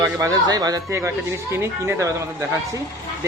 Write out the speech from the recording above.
আগে বাজার যাই, বাজার থেকে কয়েকটা জিনিস কিনি, কিনে তারপরে তোমাদের দেখাচ্ছি।